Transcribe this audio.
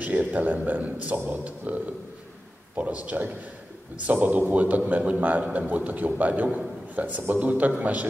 Értelemben szabad parasztság. Szabadok voltak, mert hogy már nem voltak jobbágyok, felszabadultak, másrészt.